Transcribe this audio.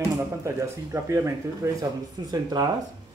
Tenemos la pantalla así rápidamente revisamos sus entradas.